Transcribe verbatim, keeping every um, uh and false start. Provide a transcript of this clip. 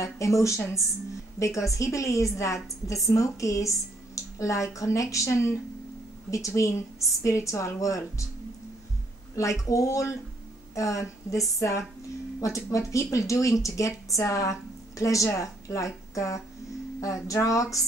Emotions, because he believes that the smoke is like connection between spiritual world, like all uh, this uh, what what people doing to get uh, pleasure, like uh, uh, drugs.